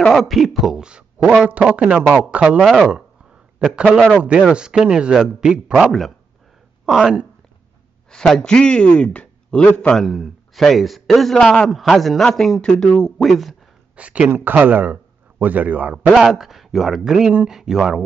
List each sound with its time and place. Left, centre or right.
0.3 s a man's voice: centre
0.8 s a sound: centre
1.4 s a man's voice: centre
2.6 s a man's voice: centre
4.2 s speech: centre
5.9 s a man's voice: centre
6.9 s speech: centre
8.1 s speech: centre
9.9 s a man's voice: centre
11.3 s a man's voice: centre
12.6 s speech: centre
13.2 s a man's voice: centre
13.9 s a man's voice: right
16.1 s a man's voice: centre